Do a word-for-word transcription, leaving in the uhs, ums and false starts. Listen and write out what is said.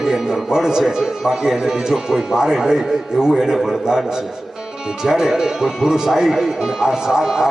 એની અંદર બળ છે, બાકી એને બીજો કોઈ મારે નહીં એવું એને વરદાન છે કે જ્યારે કોઈ પુરુષ આવી અને આ સાત.